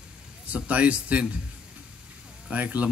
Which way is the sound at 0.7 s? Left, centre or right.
Right.